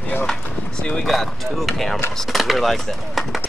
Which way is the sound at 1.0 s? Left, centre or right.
Centre.